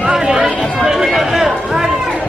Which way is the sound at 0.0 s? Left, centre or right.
Centre.